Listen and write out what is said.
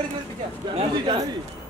Ma'am.